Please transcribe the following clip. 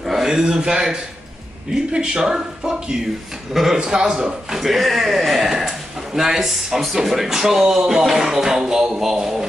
It is in fact. You pick Sharp? Fuck you. It's Cosdo. Yeah. Nice. I'm still winning. Troll.